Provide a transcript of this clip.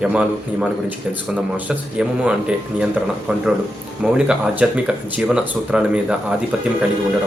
యమాలు నియమాల గురించి తెలుసుకుందాం మాస్టర్స్. యమము అంటే నియంత్రణ, కంట్రోల్. మౌలిక ఆధ్యాత్మిక జీవన సూత్రాల మీద ఆధిపత్యం కలిగి ఉండడం.